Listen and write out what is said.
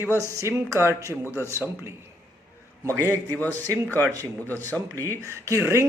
दिवस सिम कार्डची मुदत संपली, मग एक दिवस सिम कार्डची मुदत संपली की रिंग.